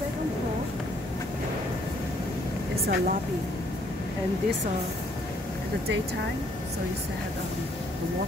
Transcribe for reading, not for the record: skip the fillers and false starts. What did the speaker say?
Second floor is a lobby, and this at the daytime, so it's had the water.